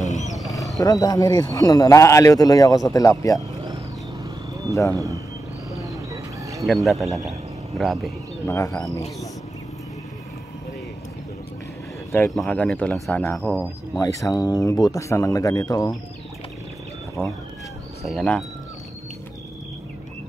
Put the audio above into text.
Pero ang dami rito. Naaaliw tuloy ako sa tilapia. Ang dami. Ganda talaga. Grabe. Nakaka-amaze. Kahit makaganito lang sana ako. Mga isang butas na lang na ganito, oh. Ako, saya na.